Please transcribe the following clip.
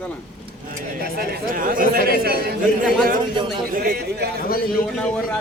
आम्हाला.